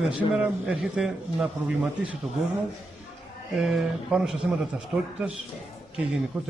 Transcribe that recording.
Σήμερα έρχεται να προβληματίσει τον κόσμο πάνω σε θέματα ταυτότητας και γενικότερα.